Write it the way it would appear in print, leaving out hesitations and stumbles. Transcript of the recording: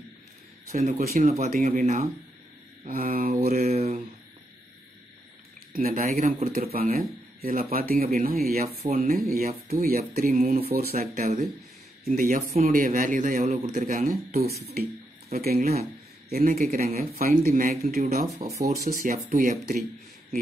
So இந்த கொஷினில் பார்த்தீங்க அப்படின்னா ஒரு இந்த டயக்ராம் கொடுத்துருப்பாங்க. இதில் பார்த்தீங்க அப்படின்னா F1, F2, F3 மூணு ஃபோர்ஸ் ஆக்ட் ஆகுது. இந்த F1 உடைய வேல்யூ தான் எவ்வளோ கொடுத்துருக்காங்க? 250. ஓகேங்களா? என்ன கேட்குறாங்க? Find the magnitude of forces F2, F3.